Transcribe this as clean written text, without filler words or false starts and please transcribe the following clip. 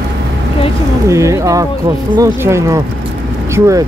Krećemo. I ako slučajno čujete